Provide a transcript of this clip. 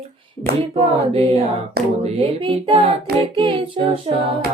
বিপদে আপদে পিতা থেকেছ সহায়।